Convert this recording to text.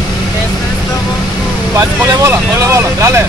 Pazi, pogledaj volan, pogledaj volan, brale.